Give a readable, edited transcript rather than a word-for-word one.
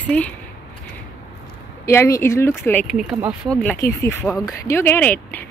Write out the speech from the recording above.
See? Yani it looks like ni kama fog lakini si fog. Do you get it?